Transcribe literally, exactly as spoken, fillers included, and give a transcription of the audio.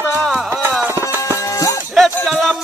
हे चला।